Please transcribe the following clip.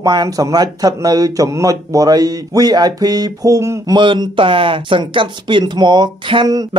បានសម្រេចស្ថិតនៅចំណុចបុរី VIP ភូមិម៉ឺនតា សង្កាត់ស្ពានថ្ម ខណ្ឌ